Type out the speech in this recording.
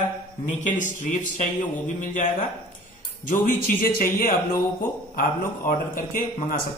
Nickel strips चाहिए वो भी मिल जाएगा। जो भी चीजें चाहिए आप लोगों को, आप लोग ऑर्डर करके मंगा सकते।